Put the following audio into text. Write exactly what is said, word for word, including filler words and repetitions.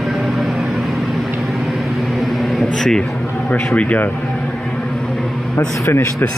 Let's see, where should we go? Let's finish this.